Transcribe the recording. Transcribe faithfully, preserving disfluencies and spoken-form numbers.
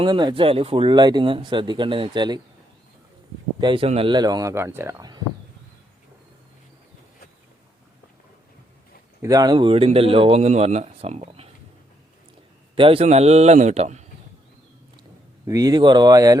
എന്ന് വെച്ചാൽ ഫുള്ളായിട്ട് ഇങ്ങ് ശ്രദ്ധിക്കേണ്ടതെന്ന് വെച്ചാൽ അത്യാവശ്യം നല്ല ലോങ്ങാ കാണിച്ചു തരാം. ഇതാണ് വീടിന്റെ ലോങ് എന്ന് പറഞ്ഞ സംഭവം. അത്യാവശ്യം നല്ല നീട്ടം, വീതി കുറവായാലും.